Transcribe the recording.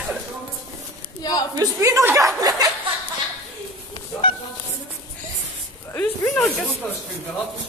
Ja, wir spielen doch gar nicht. Wir spielen doch gar nicht.